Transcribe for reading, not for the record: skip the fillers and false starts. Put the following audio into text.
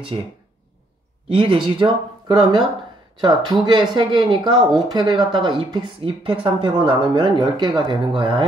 이해되시죠? 그러면 자, 2개, 3개니까 5팩을 갖다가 2팩, 3팩으로 나누면 10개가 되는 거야.